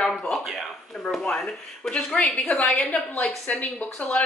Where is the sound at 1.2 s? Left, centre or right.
Centre.